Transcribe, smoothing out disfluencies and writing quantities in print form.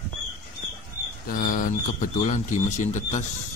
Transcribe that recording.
Dan kebetulan di mesin tetas